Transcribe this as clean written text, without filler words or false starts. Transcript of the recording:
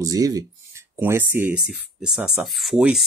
Inclusive, com essa foice.